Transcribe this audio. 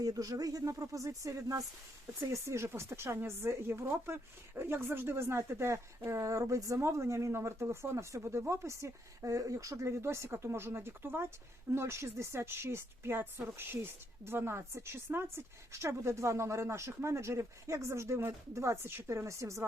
Є дуже вигідна пропозиція від нас. Це є свіже постачання з Європи. Як завжди, ви знаєте, де робить замовлення, мій номер телефона, все буде в описі. Якщо для відосика, то можу надиктувати: 066 546 12 16. Ще буде два номери наших менеджерів. Як завжди, ми 24 на 7 з вами.